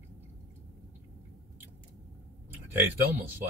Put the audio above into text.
It tastes almost